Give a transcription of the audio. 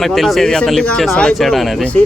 మనకు తెలిసేది అతను లిఫ్ట్ చేస్తాడా చేయడా అనేది.